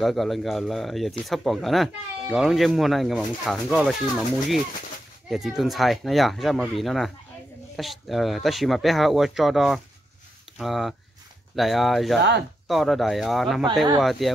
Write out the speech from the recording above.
Gọi là giờ chỉ sắp bằng cái nè, gọi nó chơi mua này người mà muốn thả hắn gọi là chỉ mà mua gì giờ chỉ tuân xài nè ya ra mà vì nó nè, ta chỉ mà bé ha qua cho đó đại à to đó đại à nó mà bé qua tiền.